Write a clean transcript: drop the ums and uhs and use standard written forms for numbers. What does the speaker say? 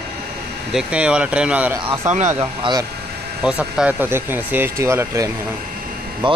देखते हैं ये वाला ट्रेन में अगर सामने आ जाओ, अगर हो सकता है तो देखेंगे। CST वाला ट्रेन है। बहुत।